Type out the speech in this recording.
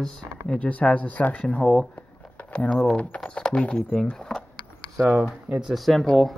It just has a suction hole and a little squeegee thing. So it's a simple